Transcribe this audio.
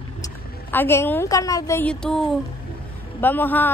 Aquí en un canal de YouTube vamos a